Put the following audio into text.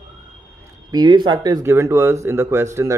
PV factor is given to us in the question, that